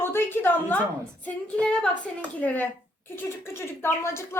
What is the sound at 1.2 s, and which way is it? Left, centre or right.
Speech, centre.